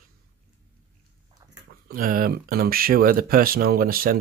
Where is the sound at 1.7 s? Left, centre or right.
Right.